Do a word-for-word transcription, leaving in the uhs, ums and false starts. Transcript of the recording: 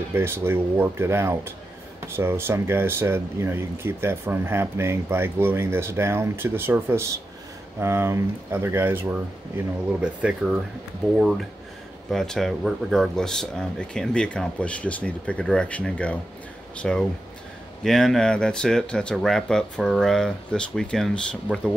It basically warped it out. So some guys said, you know, you can keep that from happening by gluing this down to the surface. Um, other guys were, you know, a little bit thicker board, but uh, regardless, um, it can be accomplished. Just need to pick a direction and go. So again, uh, that's it. That's a wrap up for uh, this weekend's worth of work.